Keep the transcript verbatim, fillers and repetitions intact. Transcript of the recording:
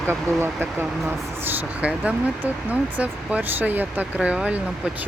Була така в нас з шахедами тут. Ну, це вперше я так реально почула.